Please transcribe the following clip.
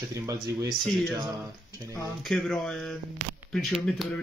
Cioè, ti rimbalzi questa, Sì, sei già esatto. Cioè, Anche però è principalmente per